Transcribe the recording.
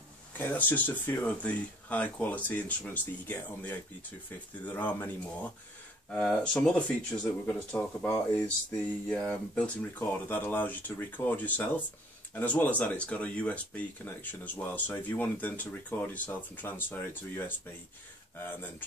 Okay, that's just a few of the high quality instruments that you get on the AP250. There are many more. Some other features that we're going to talk about is the built-in recorder that allows you to record yourself, and as well as that it's got a USB connection as well. So if you wanted then to record yourself and transfer it to a USB and then